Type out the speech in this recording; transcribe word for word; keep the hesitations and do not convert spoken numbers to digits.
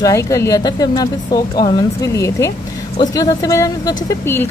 Dry कर लिया था। फिर हमने यहाँ पे सोक्ड ऑलमंड्स भी लिए थे। उसके बाद सबसे पहले हमने इसको अच्छे से पील।